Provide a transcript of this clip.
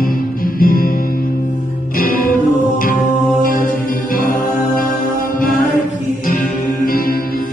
O Lord, you are my King.